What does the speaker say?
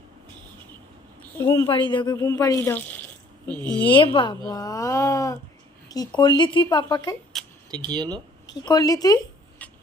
ঘুম পাড়িয়ে দাও, ঘুম পাড়িয়ে দাও। এ বাবা, কি করলি তুই পাপাকে? কি হলো? কি করলি তুই?